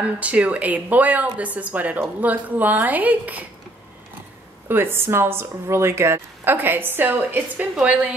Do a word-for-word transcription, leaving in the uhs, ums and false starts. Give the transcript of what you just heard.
To a boil, this is what it'll look like. Oh, it smells really good. Okay, so it's been boiling.